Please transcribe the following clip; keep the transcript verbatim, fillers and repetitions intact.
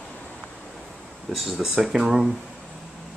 This is the second room.